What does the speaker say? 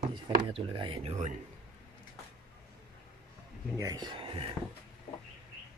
Hindi sa kanya ito lagayan yun. Yun guys.